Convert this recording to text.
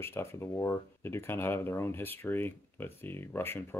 After the war. They do kind of have their own history with the Russian.